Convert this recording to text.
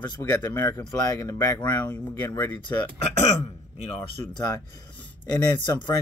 We got the American flag in the background. We're getting ready to, you know, our suit and tie. And then some French.